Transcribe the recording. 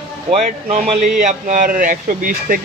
Wait normally আপনার 120 থেকে।